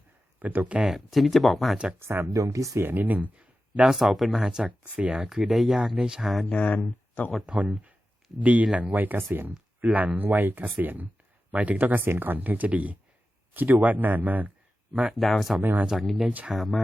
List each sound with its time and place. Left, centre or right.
0.3 s speech: right
0.9 s speech: centre
2.0 s speech: right
2.3 s speech: right
2.8 s speech: right
3.9 s speech: centre
6.5 s speech: centre
7.4 s speech: centre
8.9 s speech: right
15.1 s speech: centre
15.6 s speech: right
15.9 s speech: centre